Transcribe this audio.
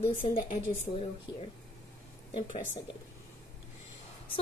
Loosen the edges a little here. Then press again. So